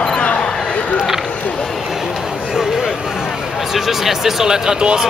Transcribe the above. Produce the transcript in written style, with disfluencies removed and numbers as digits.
Monsieur, juste rester sur le trottoir, s'il